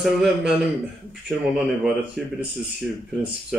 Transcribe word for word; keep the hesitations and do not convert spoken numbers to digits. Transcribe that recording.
Məsələdə mənim fikrim ondan ibarət ki, bilirsiniz ki, prinsipcə.